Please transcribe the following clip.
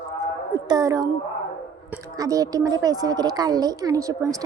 तर आधी ATMमध्ये पैसे वगैरे काढले आणि चिपळूण.